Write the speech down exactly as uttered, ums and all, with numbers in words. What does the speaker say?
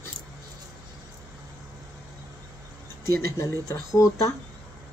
Tienes la letra J.